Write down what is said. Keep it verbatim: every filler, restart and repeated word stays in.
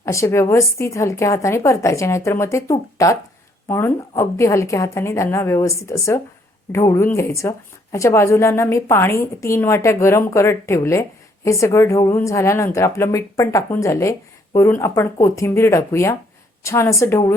असे व्यवस्थित हलक्या हाताने परतायचे, नाहीतर मग ते तुटतात. म्हणून अगदी हलक्या हाताने त्यांना व्यवस्थित असं ढवळून घ्यायचं. ह्याच्या बाजूला ना मी पाणी तीन वाट्या गरम करत ठेवले. हे सगळं ढवळून झाल्यानंतर आपलं मीठ पण टाकून झाले. वरून आपण कोथिंबीर टाकूया. छान असं ढवळून.